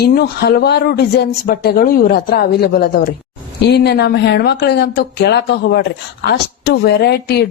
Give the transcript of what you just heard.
ಇನ್ನು ಹಲವಾರು ಡಿಸೈನ್ಸ್ ಬಟ್ಟೆಗಳು ಇವ್ರ ಹತ್ರ ಅವೈಲೇಬಲ್ ಅದಾವ್ರಿ. ಇನ್ನು ನಮ್ಮ ಹೆಣ್ಮಕ್ಳಿಗಂತೂ ಕೇಳಾಕ ಹೋಗ್ಬ್ಯಾಡ್ರಿ, ಅಷ್ಟು ವೆರೈಟಿ.